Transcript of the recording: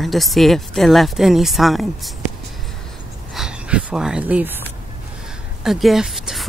To see if they left any signs before I leave a gift.